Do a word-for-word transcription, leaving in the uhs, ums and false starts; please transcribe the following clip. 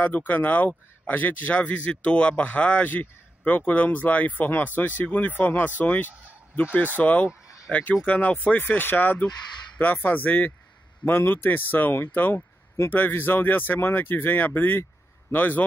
O canal, a gente já visitou a barragem, procuramos lá informações. Segundo informações do pessoal, é que o canal foi fechado para fazer manutenção. Então, com previsão de a semana que vem abrir, nós vamos.